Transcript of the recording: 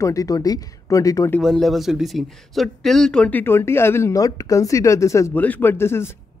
2020, 2021 levels will be seen. So till 2020, I will not consider this as bullish, but this is